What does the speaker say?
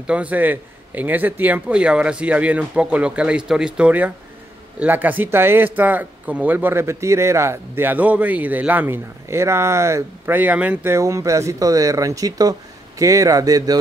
Entonces, en ese tiempo, y ahora sí ya viene un poco lo que es la historia, la casita esta, como vuelvo a repetir, era de adobe y de lámina. Era prácticamente un pedacito de ranchito que era de